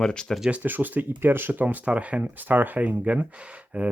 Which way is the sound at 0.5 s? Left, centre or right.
Right.